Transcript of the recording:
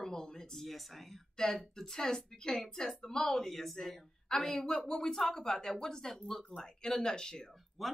Moments. Yes, I am. That the test became testimonies. Yes, ma'am. I mean, when we talk about that, what does that look like in a nutshell? One